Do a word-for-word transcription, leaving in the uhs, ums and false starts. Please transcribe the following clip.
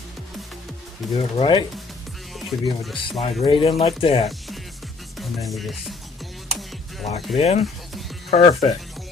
If you do it right, you should be able to slide right in like that. And then we just lock it in. Perfect.